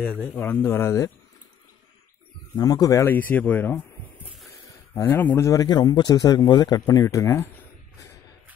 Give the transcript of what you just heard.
வளர்ந்து வராது, நமக்கும் வேலை ஈஸியாக போயிடும். அதனால் முடிஞ்ச வரைக்கும் ரொம்ப சிறுசாக இருக்கும்போதே கட் பண்ணி விட்டுருங்க.